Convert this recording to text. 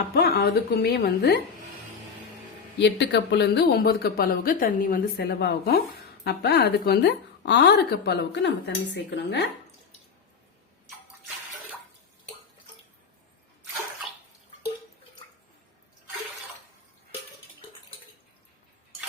அப்போ அதுக்குமே வந்து 8 கப்புலேருந்து 9 கப் அளவுக்கு தண்ணி வந்து செலவாகும். அப்போ அதுக்கு வந்து 6 கப் அளவுக்கு நம்ம தண்ணி சேர்க்கணுங்க.